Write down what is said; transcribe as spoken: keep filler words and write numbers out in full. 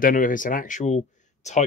Don't know if it's an actual type.